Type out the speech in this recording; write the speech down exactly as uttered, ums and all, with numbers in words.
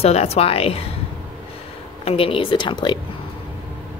So that's why I'm gonna use a template.